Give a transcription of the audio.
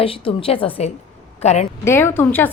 तुमचेच असेल, कारण देव तुमच्या.